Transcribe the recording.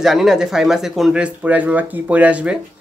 জানি না যে ফাহিমা আজকে কোন ড্রেস পরে আসবে বা কী পরে আসবে।